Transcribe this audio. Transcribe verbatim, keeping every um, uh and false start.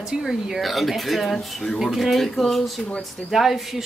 Natuur hier. Ja, en de echt, krekels. Je De krekels, je hoort de duifjes.